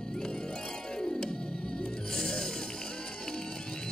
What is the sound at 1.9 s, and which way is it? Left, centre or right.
Music, centre.